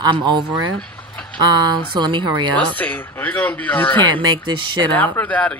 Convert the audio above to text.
I'm over it. So let me hurry up. We'll see. We're gonna be all right. You can't make this shit up. After that,